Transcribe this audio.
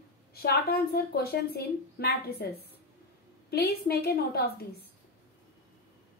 Short answer questions in matrices. Please make a note of these.